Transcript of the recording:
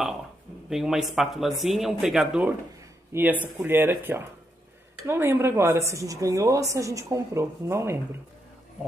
Ó, vem uma espátulazinha, um pegador e essa colher aqui, ó. Não lembro agora se a gente ganhou ou se a gente comprou, não lembro.